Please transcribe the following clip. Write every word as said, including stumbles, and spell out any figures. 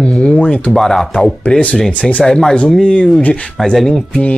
Muito barata. O preço, gente, sem é mais humilde, mas é limpinho.